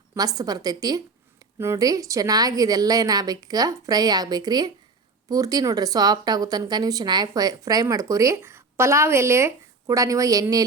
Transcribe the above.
ಮಸ್ತ್ ಬರ್ತೈತಿ. ನೋಡಿರಿ, ಚೆನ್ನಾಗಿ ಇದೆಲ್ಲ ಏನಾಗಬೇಕು, ಫ್ರೈ ಆಗ್ಬೇಕ್ರಿ ಪೂರ್ತಿ. ನೋಡಿರಿ, ಸಾಫ್ಟ್ ಆಗೋ ತನಕ ನೀವು ಚೆನ್ನಾಗಿ ಫ್ರೈ ಮಾಡ್ಕೊರಿ. ಪಲಾವ್ ಎಲೆ ಕೂಡ ನೀವು ಎಣ್ಣೆ.